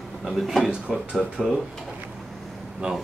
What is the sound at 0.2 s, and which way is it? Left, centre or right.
Speech, centre.